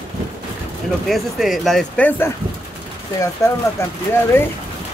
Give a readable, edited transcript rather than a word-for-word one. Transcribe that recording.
En lo que es la despensa, se gastaron la cantidad de